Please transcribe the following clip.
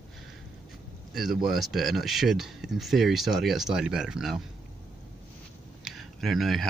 Is the worst bit, and it should, in theory, start to get slightly better from now. I don't know how.